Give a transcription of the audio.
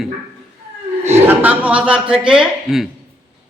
57,000 থেকে।